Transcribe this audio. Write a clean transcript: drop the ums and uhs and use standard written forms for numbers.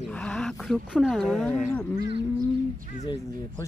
아, 그렇구나. 네. 이제.